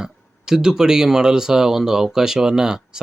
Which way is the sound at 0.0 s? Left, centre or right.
Centre.